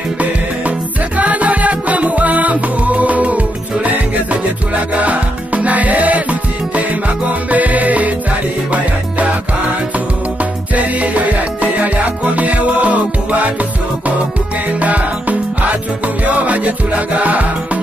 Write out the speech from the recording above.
Ssekano lyaggwe muwanvu, tulengeze gye tulaga, naye tutidde magombe, taliibwa yadde akantu, teriiyo yadde yali akomyewo kuba tusooka okugenda, atugumye oba gye tulaga.